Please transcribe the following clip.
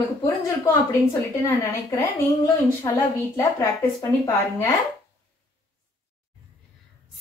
உங்களுக்கு புரிஞ்சிருக்கும் அப்படின்னு சொல்லிட்டு நான் நினைக்கிறேன். நீங்களும் இன்ஷால்லா வீட்டில் ப்ராக்டிஸ் பண்ணி பாருங்க.